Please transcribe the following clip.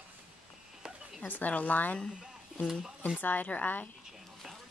This little line inside her eye.